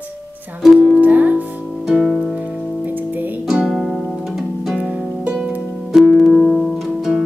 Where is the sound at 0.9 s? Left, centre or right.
Right.